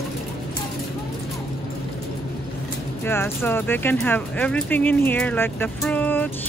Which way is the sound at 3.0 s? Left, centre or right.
Centre.